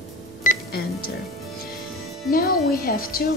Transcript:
Enter. Now we have two